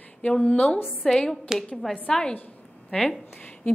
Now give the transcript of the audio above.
Eu não sei o que que vai sair, né?